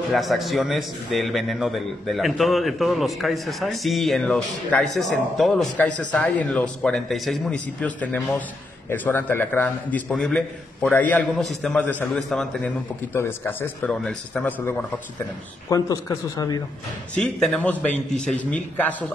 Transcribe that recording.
Las acciones del veneno del alacrán. ¿En todos los CAISES hay? Sí, en los CAISES, en todos los CAISES hay, en los 46 municipios tenemos el suero antialacrán disponible. Por ahí algunos sistemas de salud estaban teniendo un poquito de escasez, pero en el sistema de salud de Guanajuato sí tenemos. ¿Cuántos casos ha habido? Sí, tenemos 26,000 casos.